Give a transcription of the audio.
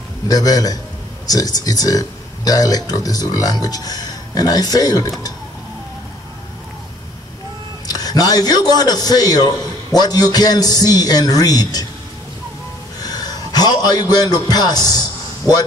Ndebele. It's a dialect of the Zulu language. And I failed it. Now, if you're going to fail what you can see and read, how are you going to pass what